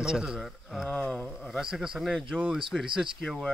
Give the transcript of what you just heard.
नमस्ते sir. Rajshekhar sir ने जो इस पे रिसर्च किया हुआ।